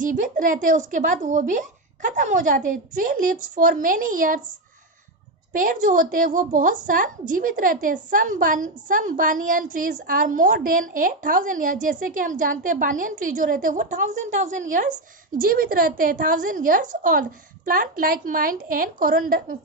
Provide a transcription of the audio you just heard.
जीवित रहते हैं, उसके बाद वो भी खत्म हो जाते हैं। Tree lives for many years, पेड़ जो होते हैं वो बहुत साल जीवित रहते हैं। Some banyan trees are more than 1,000 year, जैसे कि हम जानते हैं बानियन ट्री जो रहते हैं वो thousand thousand years जीवित रहते हैं, 1,000 years old. Plant like mint and